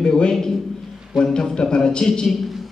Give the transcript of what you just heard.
Wengi wanatafuta parachichi.